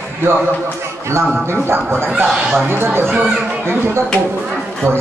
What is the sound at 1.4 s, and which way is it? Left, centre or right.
Speech, right.